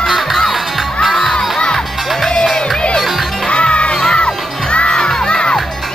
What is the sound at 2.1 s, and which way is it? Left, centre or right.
Music, centre.